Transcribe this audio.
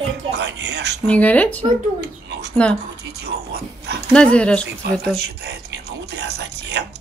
Конечно. Не горячий? Нужно На. покрутить его вот так. На, Зерашка, тебе тоже. Считает минуты, а затем...